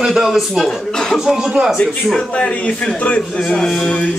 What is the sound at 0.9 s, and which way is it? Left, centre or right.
Speech, centre.